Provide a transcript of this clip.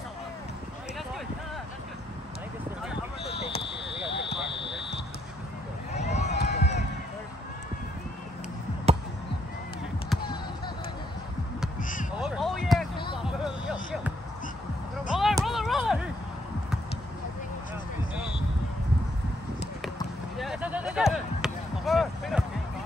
Hey, that's good. No, that's good. I think this is the we gotta take advantage of it. Oh yeah, go, go, go. Roll it, roll it, roll it. Yeah, that's good.